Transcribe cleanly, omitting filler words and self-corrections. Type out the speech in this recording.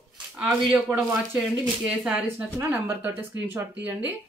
ఆ వీడియో కూడా వాచ్ చేయండి. మీకు ఏ శారీస్ నచ్చినా నెంబర్ తోటి స్క్రీన్ షాట్ తీయండి.